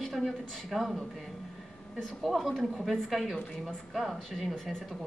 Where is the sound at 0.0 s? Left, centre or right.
Centre.